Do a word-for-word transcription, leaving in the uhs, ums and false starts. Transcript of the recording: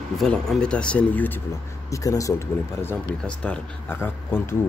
Voilà, an bɛ taa chaîne YouTube la. I kana sɔn tuguni, par exemple, i ka star a ka compte.